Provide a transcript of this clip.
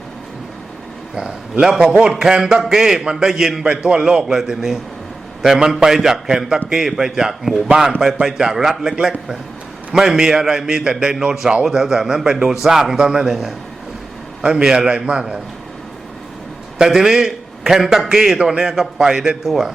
แล้วพอพูดเคนตักกี้มันได้ยินไปทั่วโลกเลยทีนี้ แต่มันไปจากเคนตักกี้ไปจากหมู่บ้านไปจากรัฐเล็กๆนะ ไม่มีอะไรมีแต่ไดโนเสาร์แถวๆนั้นไปดูซากเท่านั้นเอง ไม่มีอะไรมากนะ แต่ทีนี้เคนตักกี้ตัวนี้ก็ไปได้ทั่ว